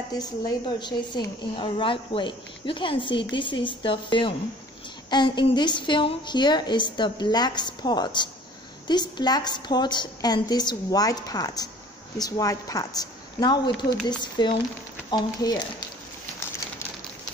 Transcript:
This label tracing in a right way. You can see this is the film. And in this film, here is the black spot. This black spot and this white part. This white part. Now we put this film on here.